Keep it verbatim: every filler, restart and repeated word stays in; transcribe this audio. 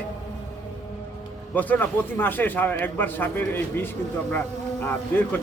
বছর না, প্রতি মাসে একবার সাপের এই বিষ কিন্তু আমরা বের করতে।